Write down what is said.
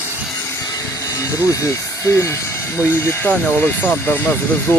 Друзі, всім мої вітання. Олександр на зв'язок.